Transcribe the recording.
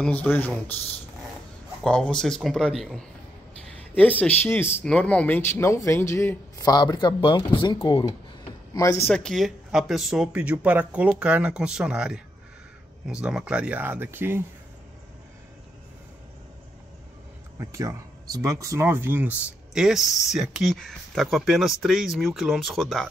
Os dois juntos. Qual vocês comprariam? Esse X normalmente não vem de fábrica bancos em couro, mas esse aqui a pessoa pediu para colocar na concessionária. Vamos dar uma clareada aqui. Aqui, ó, os bancos novinhos. Esse aqui tá com apenas 3 mil quilômetros rodados.